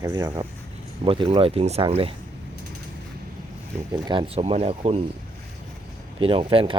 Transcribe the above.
ครับพี่น้องครับ บ่ถึงร้อยถึงสั่งเลย นี่เป็นการสมนาคุณ พี่น้องแฟนคลับ